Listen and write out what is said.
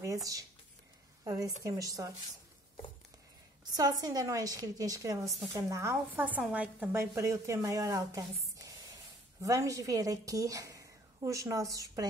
Vezes, a ver se temos sorte. Só se ainda não é inscrito, inscrevam-se no canal, façam like também para eu ter maior alcance. Vamos ver aqui os nossos prémios.